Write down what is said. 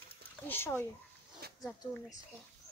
I szoje zatulne swe.